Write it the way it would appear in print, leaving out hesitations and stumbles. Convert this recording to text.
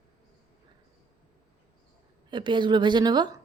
এই পেঁয়াজগুলো ভেজে নেব।